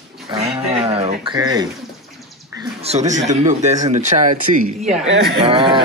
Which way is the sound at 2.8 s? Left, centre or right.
Right.